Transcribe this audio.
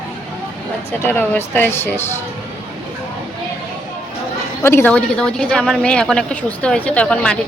বাচ্চাটার অবস্থায় শেষ। ওদিকে যাও, ওদিকে যাও, ওদিকে যাও। আমার মেয়ে এখন একটু সুস্থ হয়েছে, তো এখন মাটি।